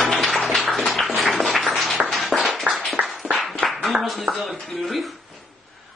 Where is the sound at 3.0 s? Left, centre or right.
Right.